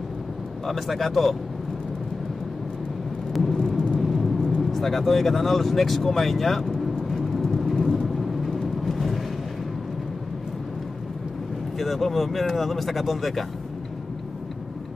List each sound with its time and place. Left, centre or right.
0.7 s speech: centre
3.5 s vehicle: centre
4.6 s speech: centre
7.1 s vehicle: centre
7.4 s vehicle: centre
11.8 s speech: centre